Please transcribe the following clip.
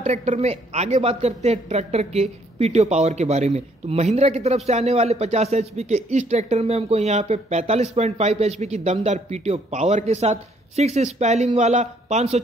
Tractor में आगे बात करते हैं ट्रैक्टर के पीटीओ पावर के बारे में। तो महिंद्रा की तरफ से आने वाले 50 HP के इस ट्रैक्टर में हमको यहाँ पे 45.5 HP की दमदार पीटीओ पावर के साथ 6 स्पेलिंग वाला 500।